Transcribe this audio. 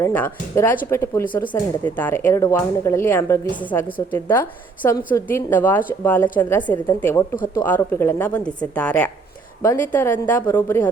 ವಿರಾಜಪೇಟೆ ಪೊಲೀಸರು ಸೆರೆ ಹಿಡಿದಿದ್ದಾರೆ. ಎರಡು ವಾಹನಗಳಲ್ಲಿ ಆಂಬರ್ಗ್ರೀಸ್ ಸಾಗಿಸುತ್ತಿದ್ದ ಸಂಸುದ್ದೀನ್, ನವಾಜ್, ಬಾಲಚಂದ್ರ ಸೇರಿದಂತೆ ಒಟ್ಟು 10 ಆರೋಪಿಗಳನ್ನು ಬಂಧಿಸಿದ್ದಾರೆ. ಬಂಧಿತರಿಂದ ಬರೋಬ್ಬರಿ